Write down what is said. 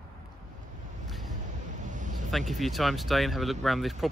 So thank you for your time today and have a look around this property.